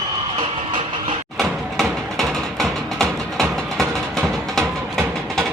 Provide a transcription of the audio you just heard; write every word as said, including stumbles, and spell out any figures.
(no speech)